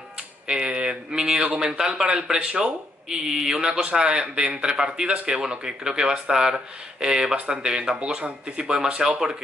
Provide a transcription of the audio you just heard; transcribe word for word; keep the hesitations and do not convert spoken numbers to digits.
Eh, mini documental para el pre-show y una cosa de entre partidas que, bueno, que creo que va a estar eh, bastante bien. Tampoco os anticipo demasiado porque